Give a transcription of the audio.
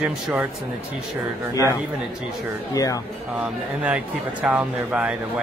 Gym shorts and a t-shirt, or not even a t-shirt. Yeah. And then I keep a towel nearby to wipe.